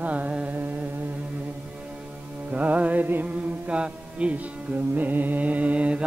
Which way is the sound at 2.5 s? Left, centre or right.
Right.